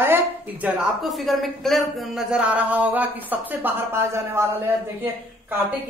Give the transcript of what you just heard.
है एक्सियल। आपको फिगर में क्लियर नजर आ रहा होगा कि सबसे बाहर पाया जाने वाला लेयर देखिए कार्टिक।